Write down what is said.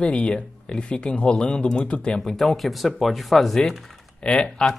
Ele fica enrolando muito tempo. Então o que você pode fazer é